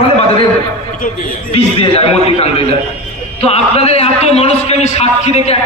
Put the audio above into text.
বাজারের বীজ দিয়ে যায়, মধ্যিখান দিয়ে যায়। তো আপনাদের এত মানুষকে আমি সাক্ষী রেখে।